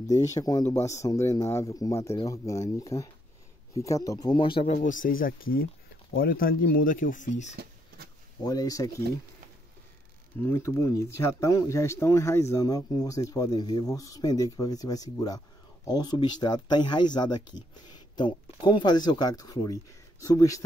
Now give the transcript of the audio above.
Deixa com adubação drenável, com matéria orgânica. Fica top. Vou mostrar pra vocês aqui. Olha o tanto de muda que eu fiz. Olha isso aqui. Muito bonito. Já estão enraizando, ó, como vocês podem ver. Vou suspender aqui para ver se vai segurar. Ó, o substrato tá enraizado aqui. Então, como fazer seu cacto florir? Substrato.